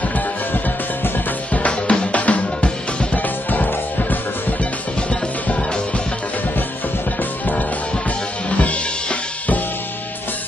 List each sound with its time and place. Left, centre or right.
1.5 s music: left
3.2 s music: left
8.5 s music: left